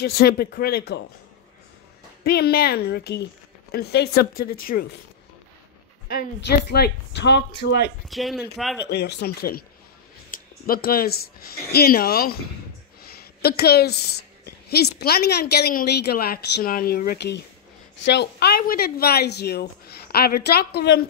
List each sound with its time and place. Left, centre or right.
0.0 s a woman's voice: left
2.2 s a woman's voice: left
6.0 s speech: left
8.1 s speech: centre
8.8 s a woman's voice: left